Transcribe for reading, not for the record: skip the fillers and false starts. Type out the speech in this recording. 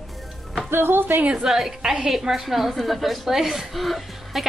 The whole thing is like, I hate marshmallows in the first place. Like,